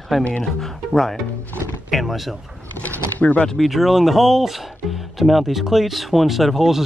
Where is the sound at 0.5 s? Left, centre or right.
Centre.